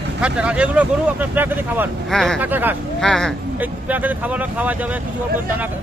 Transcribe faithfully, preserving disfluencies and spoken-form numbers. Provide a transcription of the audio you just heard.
খাচ্ছে আর এগুলো গরু আপনার প্রাকৃতিক খাবার, হ্যাঁ, হ্যাঁ। কাঁচা ঘাস। হ্যাঁ হ্যাঁ এই প্রাকৃতিক খাবার খাওয়া যাবে, কিছু অল্প দানা।